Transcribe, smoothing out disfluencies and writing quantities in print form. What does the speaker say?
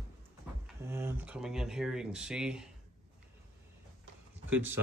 And coming in here, you can see good size.